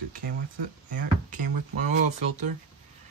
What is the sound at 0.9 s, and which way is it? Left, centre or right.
Speech, centre.